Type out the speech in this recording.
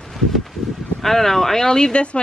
I don't know. I'm going to leave this one.